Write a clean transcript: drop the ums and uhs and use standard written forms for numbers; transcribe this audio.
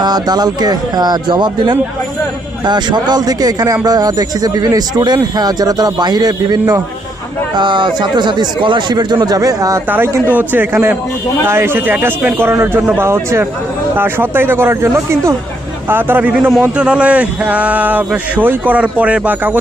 দালালকে জবাব দিলেন। সকাল থেকে এখানে আমরা দেখছি যে বিভিন্ন স্টুডেন্ট যারা তারা বাইরে বিভিন্ন ছাত্রছাত্রী স্কলারশিপের জন্য যাবে, তারাই কিন্তু হচ্ছে এখানে এসেছে অ্যাটাচমেন্ট করানোর জন্য বা হচ্ছে সত্যায়িত করার জন্য। কিন্তু তারা বিভিন্ন মন্ত্রণালয়ে সই করার পরে বা কাগজ।